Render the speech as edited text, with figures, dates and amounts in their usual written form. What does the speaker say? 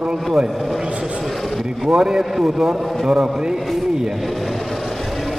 Numărul 2. Grigorie Tudor, Dorobrei Ilie.